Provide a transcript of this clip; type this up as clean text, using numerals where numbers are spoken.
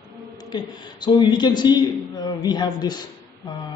Okay, so we can see we have this.